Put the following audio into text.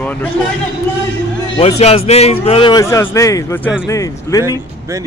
Wonderful. What's y'all's names, brother? What's y'all's names? What's y'all's names? Lenny? Benny.